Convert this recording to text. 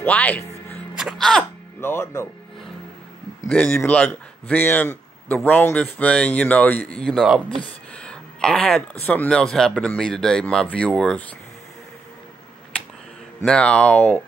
Twice. Lord, no. Then you be like, then the wrongest thing, I had something else happen to me today, my viewers. Now,